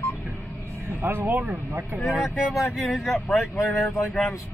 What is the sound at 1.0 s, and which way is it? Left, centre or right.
Speech, right.